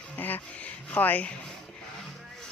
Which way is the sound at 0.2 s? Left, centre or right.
Left.